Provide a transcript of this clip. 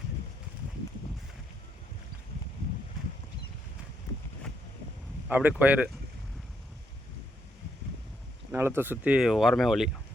அப்படியே கொயரு நிலத்தை சுற்றி ஓரமே வழி.